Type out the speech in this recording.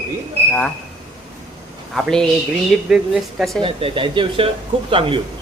हा, आपले green leaf business कसे? नाही, त्यांच्यापेक्षा खूप चांगली होती.